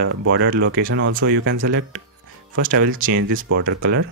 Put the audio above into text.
Border location also you can select. First I will change this border color.